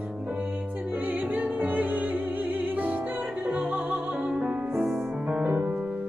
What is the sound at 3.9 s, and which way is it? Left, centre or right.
Music, centre.